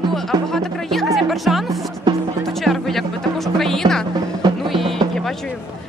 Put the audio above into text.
Ну, а багато країн, Азербайджан в ту чергу, якби також Україна. Ну і я бачу.